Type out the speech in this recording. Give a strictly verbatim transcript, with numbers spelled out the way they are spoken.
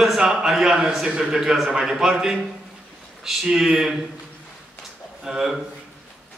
Controversa ariană se perpetuează mai departe și uh,